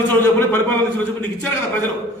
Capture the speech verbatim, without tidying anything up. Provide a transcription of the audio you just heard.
చెప్పని, పరిపాలన చెప్పి నీకు ఇచ్చారు కదా ప్రజలు.